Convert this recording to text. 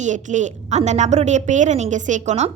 அந்த நபருடைய பேரை நீங்கள் சேர்க்கணும்.